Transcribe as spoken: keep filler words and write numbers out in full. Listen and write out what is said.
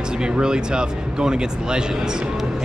To be really tough going against legends.